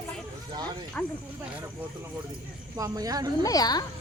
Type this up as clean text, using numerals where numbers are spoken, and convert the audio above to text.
ఉన్నాయా?